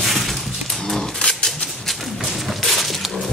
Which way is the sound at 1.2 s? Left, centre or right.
Left.